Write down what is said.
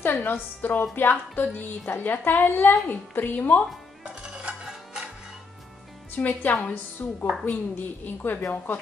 Questo è il nostro piatto di tagliatelle, il primo. Ci mettiamo il sugo quindi in cui abbiamo cotto.